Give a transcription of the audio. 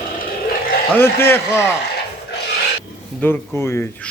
А ну тихо! Дуркують.